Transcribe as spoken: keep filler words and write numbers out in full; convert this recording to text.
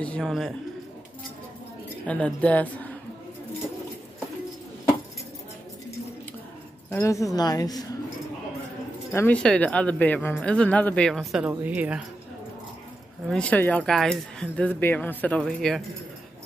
Unit and a desk. Oh, this is nice. Let me show you the other bedroom. There's another bedroom set over here. Let me show y'all guys this bedroom set over here.